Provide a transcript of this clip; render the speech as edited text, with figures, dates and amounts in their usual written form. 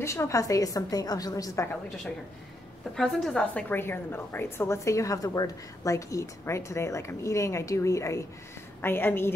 Conditional passé is something, oh, let me just back up, let me just show you here. The present is us like right here in the middle, right? So let's say you have the word like eat, right? Today, like I'm eating, I do eat, I am eating.